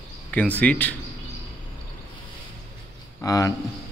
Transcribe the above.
You can see it. And